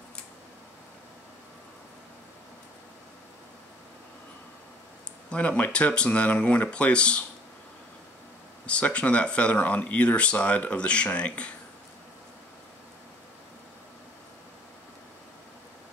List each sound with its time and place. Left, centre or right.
5.3 s speech: centre
8.6 s speech: centre